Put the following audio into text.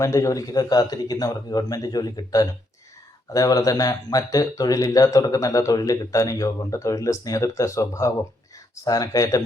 Government ജോലിക്കൊക്കെ കാത്തിരിക്കുന്നവർക്ക് government ജോലി കിട്ടാനും അതേപോലെ തന്നെ മറ്റ് തൊഴിലില്ലാത്തവർക്ക് നല്ല തൊഴിൽ കിട്ടാനും യോഗമുണ്ട്. തൊഴിൽ നേതൃത്വ സ്വഭാവം, സ്ഥാനക്കയറ്റം.